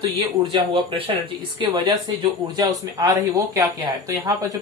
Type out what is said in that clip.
तो ये ऊर्जा हुआ प्रेशर एनर्जी, इसके वजह से जो ऊर्जा उसमें आ रही वो क्या क्या है। तो यहाँ पर जो